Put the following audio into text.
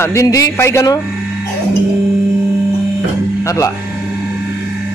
దీన్ని పైకను అట్లా.